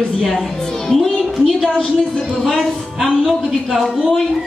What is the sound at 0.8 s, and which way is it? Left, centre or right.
Music, centre.